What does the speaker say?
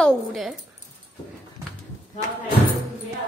Code.